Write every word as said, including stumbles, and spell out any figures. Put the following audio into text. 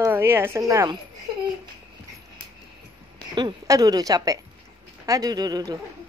Oh iya, senam. Hmm, aduh, aduh, capek. Aduh, aduh, aduh, aduh.